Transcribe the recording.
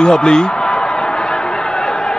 Hợp lý.